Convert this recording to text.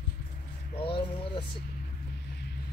باورم اومد.